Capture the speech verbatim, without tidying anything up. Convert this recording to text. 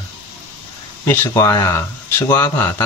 没吃瓜呀？吃瓜吧，大。